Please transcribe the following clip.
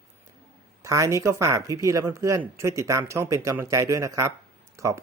ท้ายนี้ก็ฝากพี่ๆและเพื่อนๆช่วยติดตามช่องเป็นกำลังใจด้วยนะครับขอบ